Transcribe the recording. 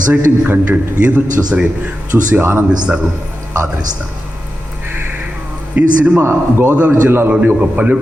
Exciting content ఏదొచ్చినా సరే చూసి ఆనందిస్తారు, ఆదరిస్తారు. ఈ సినిమా గోదావరి జిల్లాలోని ఒక.